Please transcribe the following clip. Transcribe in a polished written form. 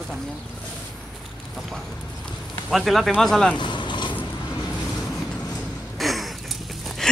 También. ¿Cuál te late más, Alan?